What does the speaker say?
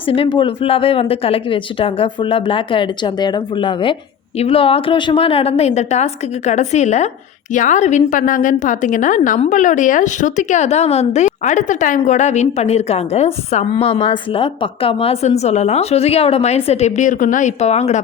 Swimming pool ஃபுல்லாகவே வந்து கலக்கி வச்சுட்டாங்க. ஃபுல்லாக பிளாக் ஆகிடுச்சு அந்த இடம் ஃபுல்லாகவே. இவ்வளோ ஆக்ரோஷமாக நடந்த இந்த டாஸ்க்குக்கு கடைசியில் யார் வின் பண்ணாங்கன்னு பார்த்தீங்கன்னா நம்மளுடைய ஸ்ருதிகா தான் வந்து அடுத்த டைம் கூட வின் பண்ணியிருக்காங்க. செம்ம மாசில் பக்கா மாசுன்னு சொல்லலாம். ஸ்ருதிகாவோட மைண்ட் செட் எப்படி இருக்குன்னா, இப்போ வாங்கடா.